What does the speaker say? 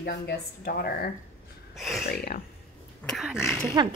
Youngest daughter for you. God damn.